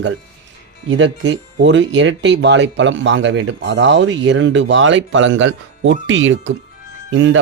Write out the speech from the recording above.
இதற்கு ஒரு இரட்டை வாழைப்பழம் வாங்க வேண்டும். அதாவது 2 வாழைப்பழங்கள் ஒட்டி இருக்கும். இந்த